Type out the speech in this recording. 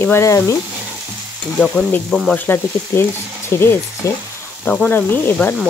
এবারে আমি যখন দেখব মশলা থেকে তেল ছেড়ে এসছে, তখন আমি এবার।